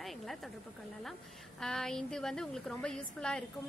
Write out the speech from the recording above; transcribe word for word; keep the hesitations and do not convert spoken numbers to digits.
எங்களை தொடர்பு கொள்ளலாம். இது வந்து உங்களுக்கு ரொம்ப யூஸ்ஃபுல்லாக இருக்கும்.